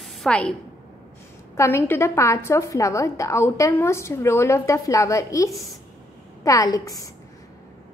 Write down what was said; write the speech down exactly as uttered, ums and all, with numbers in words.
Five. Coming to the parts of flower, the outermost roll of the flower is calyx.